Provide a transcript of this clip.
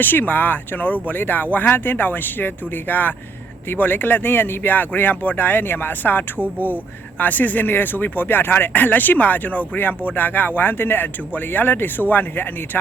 ရှိမှာကျွန်တော်တို့ဗောလေဒါဝဟန်အသင်းတာဝန်ရှိတဲ့သူတွေကဒီပေါ့လေကလပ်အသင်းရဲ့နည်းပြဂရေဟမ်ပေါ်တာရဲ့နေရာမှာအစားထိုးဖို့စီစဉ်နေတယ်ဆိုပြီးဖော်ပြထားတယ်။လက်ရှိမှာကျွန်တော်ဂရေဟမ်ပေါ်တာကဝဟန်အသင်းနဲ့အတူပေါ့လေရလဒ်တွေဆိုးဝါးနေတဲ့အနေထား။